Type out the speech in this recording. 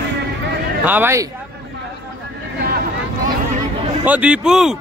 हाँ भाई, ओ दीपू।